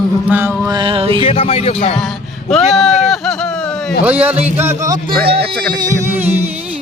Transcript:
উকি এটা মাৰি দিয়ক ছাৰ। উকি এটা মাৰি দিয়ক। এক ছেকেণ্ড, এক ছেকেণ্ড।